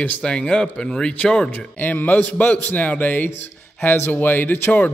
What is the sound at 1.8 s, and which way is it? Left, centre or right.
A man's voice, left.